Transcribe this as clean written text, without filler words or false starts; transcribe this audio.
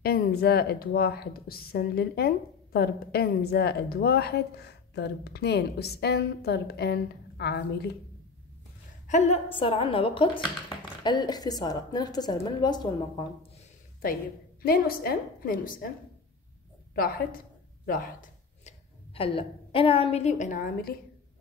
N زائد 1 أس n لل n ضرب n زائد 1 ضرب 2 أس n ضرب n عاملي. هلأ صار عنا وقت الاختصارات، نختصر من البسط والمقام. طيب 2 أس n 2 أس n راحت راحت. هلأ n عاملي و n عاملي.